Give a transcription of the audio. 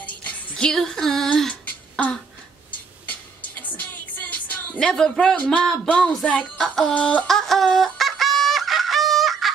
You never broke my bones like uh-oh, uh-oh, uh-oh, uh-oh.